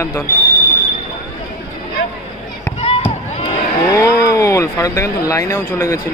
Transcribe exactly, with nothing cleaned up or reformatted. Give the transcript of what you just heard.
দল। গোল! ফারুক দা কিন্তু লাইনেও চলে গেছিল।